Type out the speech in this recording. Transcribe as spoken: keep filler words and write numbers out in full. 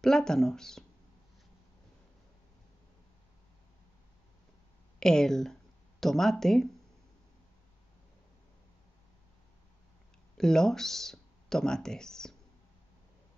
Plátanos. El tomate. Los tomates.